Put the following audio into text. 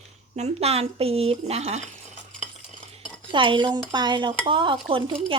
น้ำตาลปี๊บนะคะ ใส่ลงไปแล้วก็คนทุกอย่าง